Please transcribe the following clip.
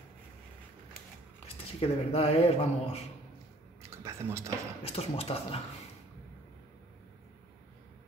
Este sí que de verdad es, vamos. Parece mostaza. Esto es mostaza.